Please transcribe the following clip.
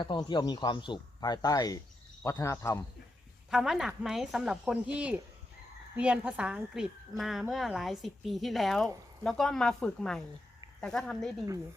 นักท่องเที่ยวมีความสุขภายใต้วัฒนธรรม ถามว่าหนักไหมสำหรับคนที่เรียนภาษาอังกฤษมาเมื่อหลายสิบปีที่แล้ว แล้วก็มาฝึกใหม่ แต่ก็ทำได้ดี